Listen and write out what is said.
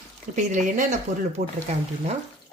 இப்போ இதில் என்னென்ன பொருள் போட்டிருக்கேன் அப்படின்னா,